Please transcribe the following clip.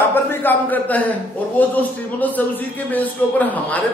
पर भी काम करता है और वो जो स्टिमुलस है उसी के बेस के ऊपर हमारे।